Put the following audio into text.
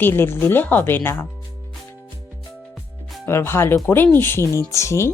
তেলের দিলে হবে না। এবার ভালো করে মিশিয়ে নিচ্ছি।